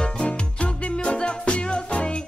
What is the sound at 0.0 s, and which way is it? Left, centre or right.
Music, left.